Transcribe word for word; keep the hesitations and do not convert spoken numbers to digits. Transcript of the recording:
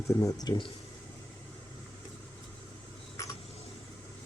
Сантиметрів.